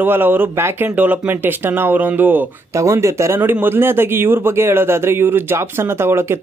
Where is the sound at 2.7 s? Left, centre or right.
Right.